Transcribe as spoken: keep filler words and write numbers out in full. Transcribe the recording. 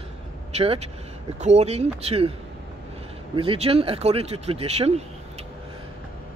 Church, according to religion, according to tradition.